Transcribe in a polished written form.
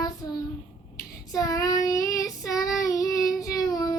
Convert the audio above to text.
사랑이 사랑인지 몰라.